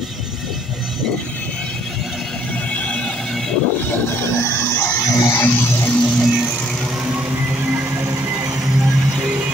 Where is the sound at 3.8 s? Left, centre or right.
Left.